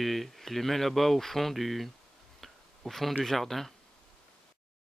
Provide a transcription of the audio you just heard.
Je les mets là-bas au fond du jardin.